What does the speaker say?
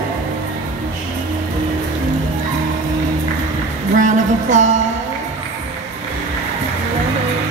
Round of applause.